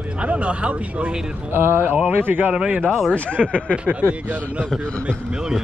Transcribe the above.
I don't know how people hated Hawaii. Only if you got $1 million. I think you got enough here to make a million.